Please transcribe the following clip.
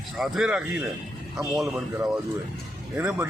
સાથે રાખીને આ મોલ બંધ કરાવવા જોઈએ. એને બદલે.